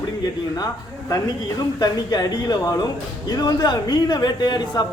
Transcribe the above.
அப்படின்னு கேட்டீங்கன்னா இதுவும் தண்ணிக்கு அடியில வாழும். இது வந்து மீனை வேட்டையாடி சாப்பிட.